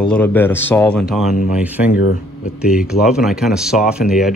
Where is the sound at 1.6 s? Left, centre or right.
Centre.